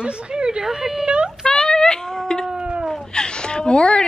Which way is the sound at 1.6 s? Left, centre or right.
Left.